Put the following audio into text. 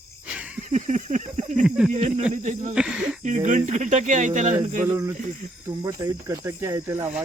ಏನ್ ನಡೀತೈತೆ ಮಗ? ಇದು ಗಂಟು ಕಟ್ಟಕ್ಕೆ ಆಯ್ತಲ್ಲ ನನ್ ಕೈಲಿ. ಬಲೂನ್ ತುಂಬಾ ಟೈಟ್ ಕಟ್ಟಕ್ಕೆ ಆಯ್ತಲ್ಲ. ಅವಾಗ.